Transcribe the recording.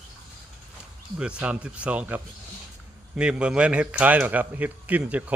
เบอร์ 32 ครับ นี่บ่แม่นเฮ็ดขายหรอกครับเฮ็ดกินเจ้าของ